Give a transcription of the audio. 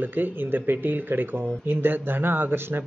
இந்த பெட்டியில் கிடைக்கும். இந்த தன ஆகர்ஷண.